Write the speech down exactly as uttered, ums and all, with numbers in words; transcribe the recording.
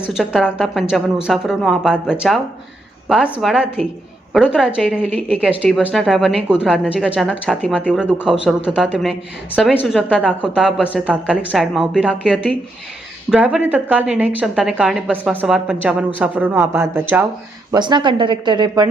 સૂચકતા રાખતા પંચાવન મુસાફરોનો આબાદ બચાવ. બાંસવાડાથી વડોદરા જઈ રહેલી એક એસટી બસના ડ્રાઈવરને ગોધરા નજીક અચાનક છાતીમાં તીવ્ર દુખાવો શરૂ થતાં તેમણે સમય સૂચકતા દાખવતા બસને તાત્કાલિક સાઈડમાં ઊભી રાખી હતી. ડ્રાઈવરની તત્કાલ નિર્ણય ક્ષમતાને કારણે બસમાં સવાર પંચાવન મુસાફરોનો આબાદ બચાવ. બસના કંડક્ટરે પણ.